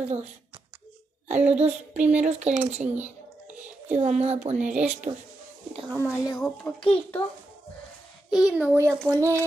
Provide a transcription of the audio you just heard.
Dos. A los dos primeros que le enseñé. Y vamos a poner estos. Déjame alejo poquito. Y me voy a poner.